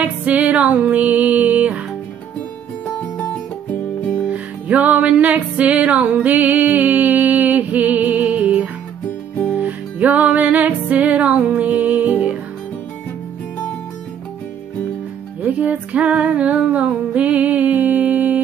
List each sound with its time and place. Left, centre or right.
0.0 s music: right
4.3 s music: right
15.4 s music: right